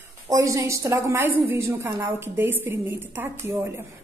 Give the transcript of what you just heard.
Oi, gente, trago mais um vídeo no canal aqui de experimento. Tá aqui, olha.